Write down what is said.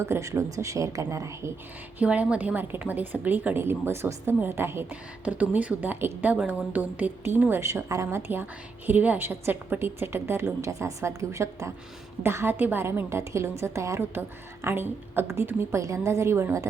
Crush लोणचं share करणार आहे. हिवाळ्यामध्ये मार्केटमध्ये सगळीकडे लिंब स्वस्त मिळत आहेत, तर तुम्हीसुद्धा एकदा बनवून 2 ते 3 वर्ष आरामात या हिरव्या अशा चटपटीत चटकदार लोणच्याचा आस्वाद घेऊ शकता. 10 ते 12 मिनिटात हे लोणचं तयार होतं आणि अगदी तुम्ही पहिल्यांदा जरी बनवत